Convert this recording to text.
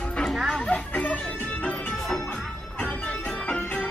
Không.